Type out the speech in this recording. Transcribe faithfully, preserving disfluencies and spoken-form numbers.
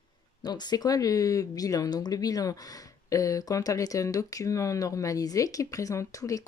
Donc, c'est quoi le bilan? Donc, le bilan euh, comptable est un document normalisé qui présente tous les